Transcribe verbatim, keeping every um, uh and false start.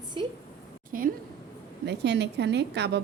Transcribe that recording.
দেখেন দেখেন এখানে কাবাব।